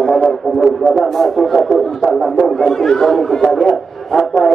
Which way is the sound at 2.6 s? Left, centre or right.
Centre.